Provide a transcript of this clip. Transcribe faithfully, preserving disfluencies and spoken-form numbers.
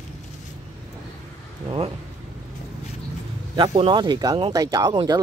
Đó. Gốc của nó thì cỡ ngón tay trỏ con trở.